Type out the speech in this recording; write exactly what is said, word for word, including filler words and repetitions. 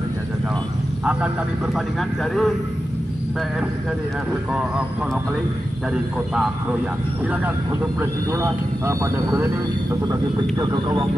Penjaga gawang. Akan kami pertandingan dari P S dari Sonokeling dari Kota Kroya. Silakan untuk Presidola uh, pada sore ini sebagai penjaga gawang.